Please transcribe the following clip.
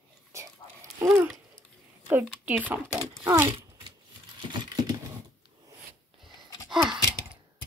I'm gonna go do something. Alright.